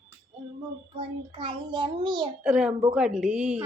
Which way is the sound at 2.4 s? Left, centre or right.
Centre.